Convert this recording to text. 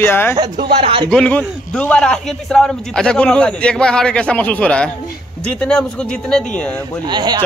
है। दो बार हार गुनगुन, दो बार हार के तीसरा बार में जीतने। अच्छा गुनगुन, एक बार हार के कैसा महसूस हो रहा है? जीतने हम उसको जीतने दिए हैं, बोलिए।